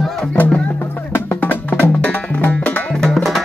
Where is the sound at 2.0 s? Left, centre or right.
Left.